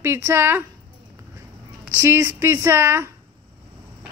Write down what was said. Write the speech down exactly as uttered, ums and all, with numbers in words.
Pizza, cheese pizza.